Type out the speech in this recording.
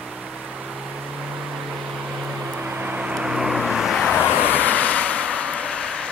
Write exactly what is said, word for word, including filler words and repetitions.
(no speech)